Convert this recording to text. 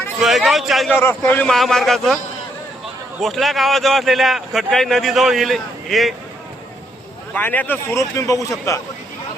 सोयगाव चाळीसगाव रस्त्यावरील महामार्गाचं घोसला गावाजवळ असलेल्या खटकाळी नदीजवळ हे पाण्याचं स्वरूप तुम्ही बघू शकता.